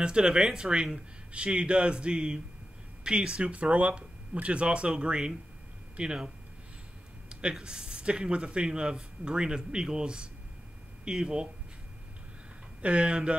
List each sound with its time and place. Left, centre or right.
0.0 s speech: centre
12.8 s speech: right